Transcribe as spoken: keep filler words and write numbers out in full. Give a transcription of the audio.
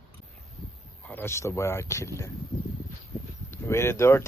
Araç da bayağı kirli. Very dirty.